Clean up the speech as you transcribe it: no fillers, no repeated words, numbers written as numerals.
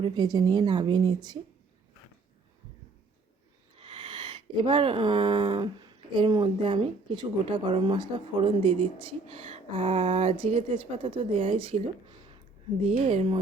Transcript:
ভেজে নিয়ে নামিয়ে নিচ্ছি। এবার এর মধ্যে আমি কিছু গোটা গরম মশলা ফোড়ন দিয়ে দিচ্ছি, আর জিরে তেজপাতা তো দেওয়াই ছিল। দিয়ে এর মধ্যে।